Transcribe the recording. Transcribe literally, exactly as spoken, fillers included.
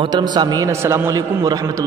मोहतरम सामीन, अस्सलाम वालेकुम वरहमतुल्लाहि।